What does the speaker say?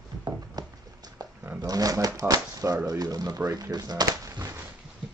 And don't let my pop startle you in the break here, Sam.